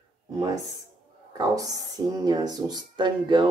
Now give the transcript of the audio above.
Umas calcinhas, uns tangão.